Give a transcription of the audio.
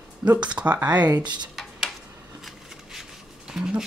Looks quite aged. I'm not